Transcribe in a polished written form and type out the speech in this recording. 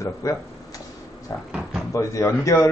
만들었고요. 자, 한번 이제 연결.